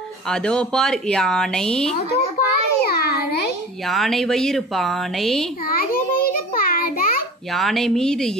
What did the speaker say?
அதோ பார் யானை. அதோ பார் யானை. யானை வயிறு பானை. யானை வயிறு பானை. யானை மீது.